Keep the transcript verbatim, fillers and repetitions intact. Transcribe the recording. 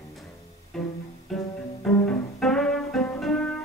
(no speech)